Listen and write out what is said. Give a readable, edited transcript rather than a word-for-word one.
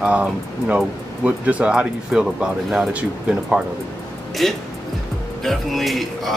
You know, how do you feel about it now that you've been a part of it? It definitely